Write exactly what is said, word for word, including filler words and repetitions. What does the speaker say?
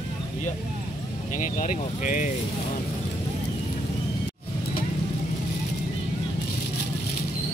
Iya. Yang garing oke.